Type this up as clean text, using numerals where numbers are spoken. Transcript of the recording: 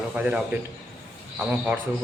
কাজের আপডেট আমার হোয়াটসঅ্যাপ।